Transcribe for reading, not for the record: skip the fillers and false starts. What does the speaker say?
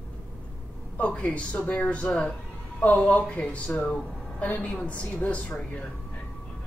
Okay, so there's a... Oh, okay, so I didn't even see this right here.